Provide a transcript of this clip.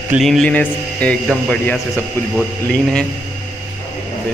Cleanliness एकदम बढ़िया से, सब कुछ बहुत क्लीन है।